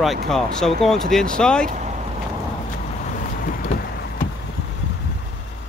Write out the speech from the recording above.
Right car. So we'll go on to the inside.